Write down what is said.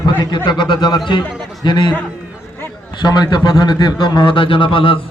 প্রতি কৃতজ্ঞতা জানাচ্ছি, যিনি সম্মানিত প্রধান অতিথি মহোদয় জনাব আলহাজ।